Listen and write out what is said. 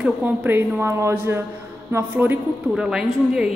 Que eu comprei numa loja, numa floricultura lá em Jundiaí.